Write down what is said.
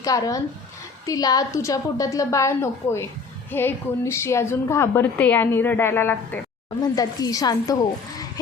कारण तिला तुझ्या पोटातलं बाळ नकोय. हे ऐकून निशी अजून घाबरते आणि रडायला लागते. म्हणतात की शांत हो.